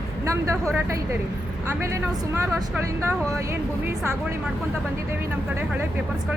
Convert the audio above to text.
ನಮ್ದು ಹೋರಾಟ ಇದೆ ರೀ. ಆಮೇಲೆ ನಾವು ಸುಮಾರು ವರ್ಷಗಳಿಂದ ಏನು ಭೂಮಿ ಸಾಗುವಳಿ ಮಾಡ್ಕೊತ ಬಂದಿದ್ದೇವೆ. ನಮ್ಮ ಕಡೆ ಹಳೆ ಪೇಪರ್ಸ್ಗಳು.